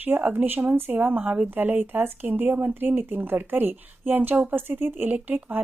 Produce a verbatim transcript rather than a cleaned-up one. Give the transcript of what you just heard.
अग्निशमन सेवा महाविद्यालय इथं आज केंद्रीय मंत्री नितीन गडकरी यांच्या उपस्थितीत इलेक्ट्रिक वाहन.